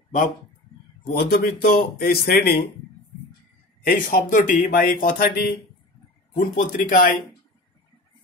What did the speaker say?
বা মধ্যবিত্ত এই শ্রেণী, এই শব্দটি বা এই কথাটি কোন পত্রিকায়?